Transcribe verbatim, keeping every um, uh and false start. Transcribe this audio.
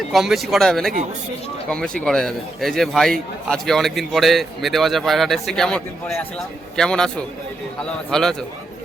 কম বেশি করা যাবে নাকি? কম বেশি করা যাবে। এই যে ভাই আজকে অনেকদিন পরে মেদে বাজার পায়রাহাট এসেছে, কেমন পরে আসলাম। কেমন আছো? ভালো। ভালো আছো?